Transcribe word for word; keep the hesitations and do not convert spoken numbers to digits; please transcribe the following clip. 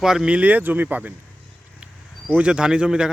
পার মিলিয়ে জমি পাবেন। ওই যে ধানি জমি দেখা।